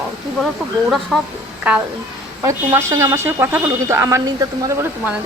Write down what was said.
কী বলো তো, বউরা সব কাল মানে তোমার সঙ্গে আমার সঙ্গে কথা বলবো, কিন্তু আমার নিন্দা তোমারে বলে, তোমার।